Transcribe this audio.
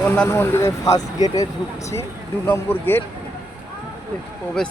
জগন্নাথ মন্দিরের ফার্স্ট গেটে ঢুকছি, 2 নম্বর গেট প্রবেশ।